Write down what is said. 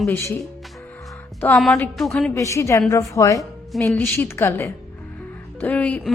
বেশি। তো আমার একটুখানি বেশি ড্যান্ড্রফ হয়, মেনলি শীতকালে। তো ওই।